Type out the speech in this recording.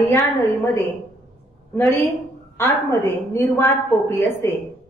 या नळीमध्ये नळी आतमध्ये निर्वात पोकळी असते.